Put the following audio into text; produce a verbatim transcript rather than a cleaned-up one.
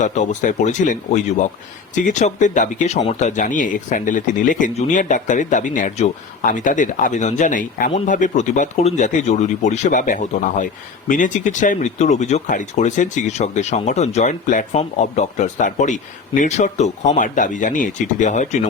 অবস্থায় পড়েছিলেন ওই যুবক। চিকিৎসকদের দাবিকে সমর্থন জানিয়ে এক্স হ্যান্ডেলে তিনি লেখেন, জুনিয়র ডাক্তারের দাবি ন্যায্য। আমি তাদের আবেদন জানাই, এমনভাবে প্রতিবাদ করুন যাতে জরুরি পরিষেবা ব্যাহত না হয়। বিনা চিকিৎসায় মৃত্যুর অভিযোগ খারিজ করেছেন চিকিৎসকদের সংগঠন joint platform of doctors. তারপরই নিঃশর্ত ক্ষমার দাবি জানিয়ে চিঠি দেওয়া হয় তৃণমূল।